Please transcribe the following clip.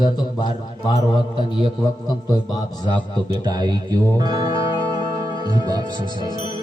તો 12 વાગતા ને 1 વાગતા તોય બાપ જાગતો, બેટા આવી ગયો. એ બાપ છે સાહેબ.